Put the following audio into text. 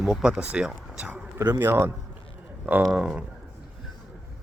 못 받았어요. 자, 그러면